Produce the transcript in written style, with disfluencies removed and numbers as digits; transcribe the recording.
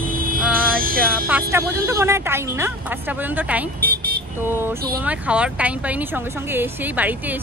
5টা পর্যন্ত মনে হয় টাইম, না 5টা পর্যন্ত টাইম। তো শুভময় খাওয়ার টাইম পাইনি, সঙ্গে সঙ্গে এসেই বাড়িতে।